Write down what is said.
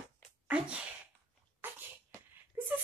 This is